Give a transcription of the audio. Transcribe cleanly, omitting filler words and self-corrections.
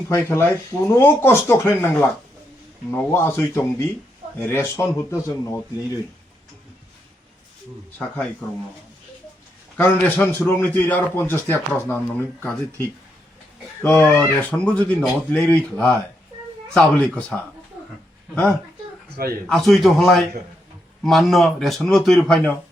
Phai khelai kuno kosto khlai nanglak. Nogo achoi tongdi, ration hudda chwng nogo tilai rwi. Sakhai krongno. Karon ration surokni twi aro 50 taka khoros nang nongni kaje thik. To ration bo jodi nogo tilai rwi khlai, chabli kosa. Ha? Achoi to khlai manno ration bo twi phaino.